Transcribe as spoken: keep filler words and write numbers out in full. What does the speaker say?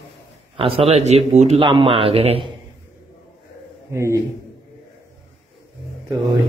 আসলে যে বুট লাম্বা আগে এই তো।